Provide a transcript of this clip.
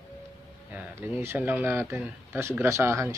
Yan, linisan lang natin. Tapos grasahan.